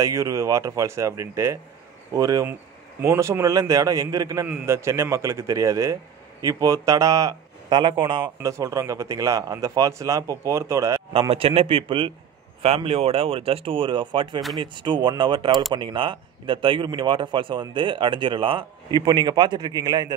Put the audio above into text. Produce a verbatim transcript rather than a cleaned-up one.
Thaiyur water falls அப்படின்ட்டு. ஒரு மூணு வருஷம் முன்னாடிலாம் இந்த இடம் எங்கே இருக்குன்னு இந்த சென்னை மக்களுக்கு தெரியாது. இப்போது தடா தலக்கோணான்னு சொல்கிறாங்க பார்த்தீங்களா, அந்த ஃபால்ஸ்லாம் இப்போ போகிறதோட நம்ம சென்னை பீப்புள் ஃபேமிலியோட ஒரு ஜஸ்ட் ஒரு forty five minutes to one hour travel பண்ணிங்கன்னா இந்த தையூர் மினி வாட்டர் ஃபால்ஸை வந்து அடைஞ்சிடலாம். இப்போ நீங்கள் பார்த்துட்டு இருக்கீங்களா இந்த.